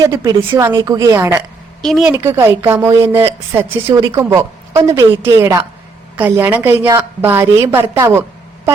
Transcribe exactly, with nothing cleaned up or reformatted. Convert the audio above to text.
അത് പിടിച്ചു വാങ്ങിക്കുകയാണ്. ഇനി എനിക്ക് കഴിക്കാമോ എന്ന് സച്ചി ചോദിക്കുമ്പോ ഒന്ന് വെയിറ്റ് ചെയ്യടാ, കല്യാണം കഴിഞ്ഞ ഭാര്യയും ഭർത്താവും.